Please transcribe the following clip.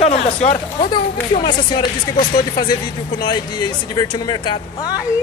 É o nome da senhora? Vou filmar essa senhora, disse que gostou de fazer vídeo com nós, de se divertir no mercado. Ai,